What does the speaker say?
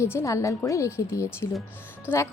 ভেজে লাল লাল করে রেখে দিয়েছিল। তো দেখো।